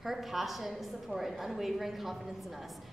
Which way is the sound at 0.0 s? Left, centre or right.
Centre.